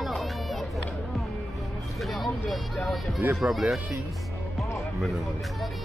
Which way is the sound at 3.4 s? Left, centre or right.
Right.